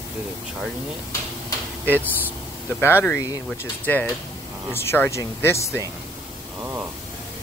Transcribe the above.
Is it charging it? It's the battery, which is dead, is charging this thing. Oh.